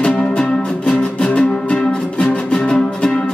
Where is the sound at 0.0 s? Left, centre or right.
Left.